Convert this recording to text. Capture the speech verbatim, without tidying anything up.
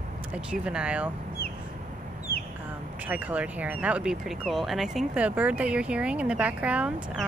A juvenile um, tricolored heron. That would be pretty cool. And I think the bird that you're hearing in the background, um,